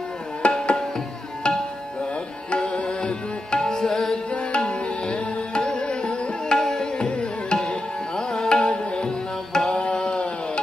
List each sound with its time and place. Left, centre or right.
0.4 s tabla: left
4.3 s music: left
6.5 s tabla: centre
8.6 s music: left
9.8 s a sound: left